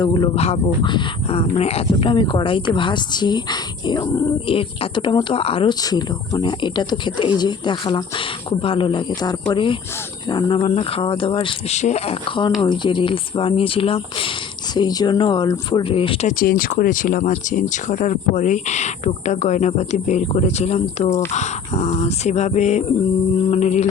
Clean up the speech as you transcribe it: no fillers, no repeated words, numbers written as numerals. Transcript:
ওগুলো ভাবো, মানে এতটা আমি কড়াইতে ভাজছি, এর এতটা মতো আরও ছিল, মানে এটা তো খেতে এই যে দেখালাম, খুব ভালো লাগে। তারপরে রান্নাবান্না খাওয়া দাওয়ার শেষে এখন ওই যে রিলস বানিয়েছিলাম, সেই জন্য অল্প ড্রেসটা চেঞ্জ করেছিলাম। আর চেঞ্জ করার পরে টুকটাক গয়নাপাতি বের করেছিলাম। তো সেভাবে মানে রিলস।